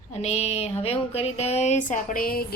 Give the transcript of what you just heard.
અને હવે હું કરી દઈશ આપણે.